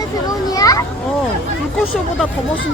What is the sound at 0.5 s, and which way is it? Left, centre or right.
Children playing, centre.